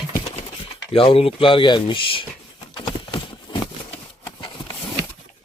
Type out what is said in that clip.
Yavruluklar gelmiş.